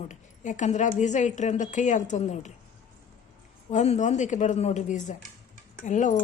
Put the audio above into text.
ನೋಡಿರಿ. ಯಾಕಂದ್ರೆ ಬೀಜ ಇಟ್ಟರೆ ಅಂದ್ರೆ ಕೈ ಆಗ್ತದೆ ನೋಡಿರಿ. ಒಂದು ಒಂದಕ್ಕೆ ಬರೋದು ನೋಡಿರಿ ಬೀಜ ಎಲ್ಲ.